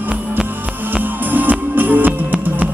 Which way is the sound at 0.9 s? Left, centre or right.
Right.